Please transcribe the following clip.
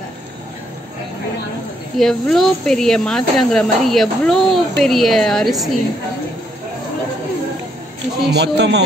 எவ்வளோ பெரிய மாத்திரைங்கிற மாதிரி எவ்வளோ பெரிய அரிசி. மொத்தமாக.